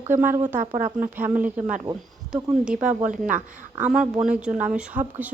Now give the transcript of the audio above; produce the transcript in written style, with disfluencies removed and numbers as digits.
ওকে মারবো, তারপর আপনার ফ্যামিলিকে মারবো। তখন দীপা বলে, না, আমার বোনের জন্য আমি সব কিছু।